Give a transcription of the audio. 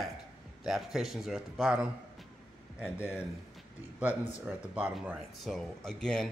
The applications are at the bottom, and then the buttons are at the bottom right. So again,